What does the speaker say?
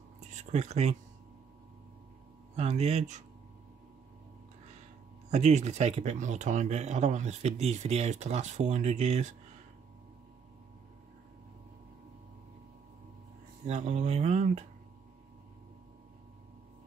Just quickly round the edge. I'd usually take a bit more time, but I don't want these videos to last 400 years. Do that all the way around.